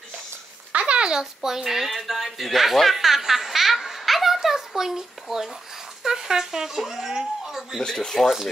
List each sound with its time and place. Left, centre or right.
0.7 s speech: right; by 7.8 s centre
7.8 s speech: centre
8.1 s speech: centre